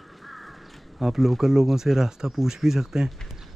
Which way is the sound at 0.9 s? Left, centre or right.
Centre.